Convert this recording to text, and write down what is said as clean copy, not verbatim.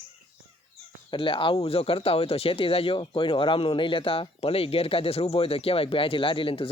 એટલે આવું જો કરતા હોય તો શેતી જાજો, કોઈનું હરામનું નહીં લેતા. ભલે ગેરકાયદેસર ઊભો હોય તો કહેવાય કે ભાઈ, અહીંથી લારી લઈને તું.